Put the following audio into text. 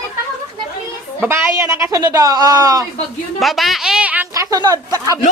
Pahawak na please. Babae yan ang kasunod, oh. Babae ang kasunod.